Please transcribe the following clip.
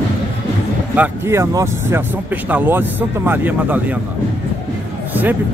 Aqui é a nossa Associação Pestalozzi Santa Maria Madalena. Sempre